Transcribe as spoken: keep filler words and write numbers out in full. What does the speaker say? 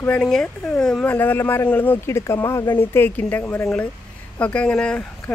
വേണമെങ്കിൽ നല്ല നല്ല മരങ്ങൾ നോക്കിയെടുക്കാം. മഹാഗണി, തേക്കിന്റെ മരങ്ങൾ ഒക്കെ ഇങ്ങനെ.